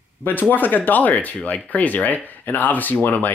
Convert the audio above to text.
But it's worth like $1 or $2, like crazy, right? And obviously one of my